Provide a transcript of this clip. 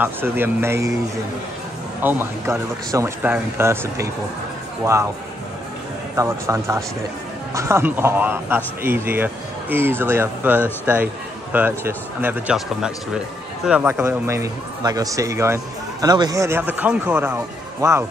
Absolutely amazing. Oh my God, it looks so much better in person, people. Wow. That looks fantastic. Oh, that's easily a first day purchase. And they have the Jazz Club next to it. So they have like a little mini Lego city going. And over here they have the Concorde out. Wow.